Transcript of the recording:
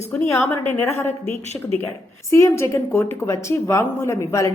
చేసుకుని ఆమరణ నిరాహార దీక్షకు దిగాడు. సీఎం జగన్ కోర్టుకు వచ్చి వాంగ్మూలం ఇవ్వాలని.